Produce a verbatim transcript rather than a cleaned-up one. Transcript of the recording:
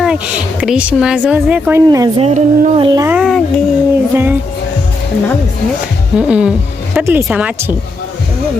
ક્રિષ્મા જોજે કોઈ નજર નો લાગી જાય. હમ પતલી સા માછી.